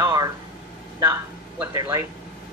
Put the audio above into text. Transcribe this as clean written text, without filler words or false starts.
are, not what they're labeled.